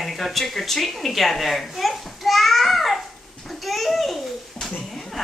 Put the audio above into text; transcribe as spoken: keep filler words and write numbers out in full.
Gonna go trick-or-treating together. Yeah.